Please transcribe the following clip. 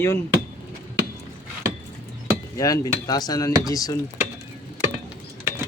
Yun. Yan, binutasan na ni Jason.